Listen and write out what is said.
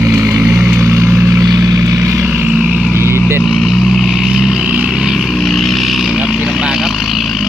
ทีเด็ด ครับที่ลำบากครับ